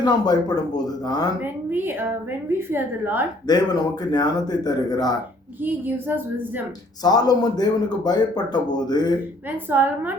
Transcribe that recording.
நாம் பயப்படும் போதுதான் When we fear the Lord, தேவன் நமக்கு ஞானத்தை தருகிறார். He gives us wisdom. Solomon தேவனுக்கு பயப்பட்ட போது When Solomon